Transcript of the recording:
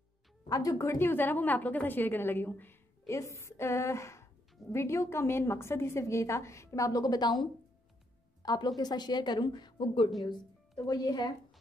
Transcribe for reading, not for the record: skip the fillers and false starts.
अब जो good news है ना वो मैं आप लोगों के साथ शेयर करने लगी हूँ। इस वीडियो का मेन मकसद ही सिर्फ यही था कि मैं आप लोगों को बताऊँ, आप लोग के साथ शेयर करूँ वो गुड न्यूज़। तो वो ये है।